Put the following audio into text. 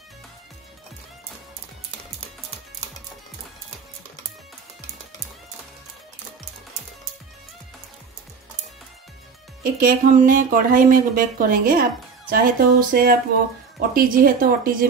ये केक हमने कढ़ाई में बेक करेंगे। आप चाहे तो उसे आप ओटीजी है तो ओटीजी।